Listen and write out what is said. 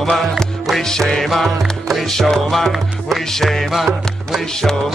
We shame, we showman, we shame, we showman.